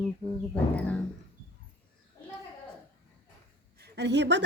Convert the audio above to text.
बदाम. आणि हे बदाम.